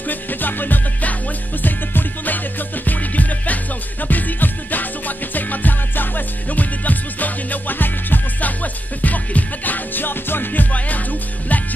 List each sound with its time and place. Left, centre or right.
0.0 s music: left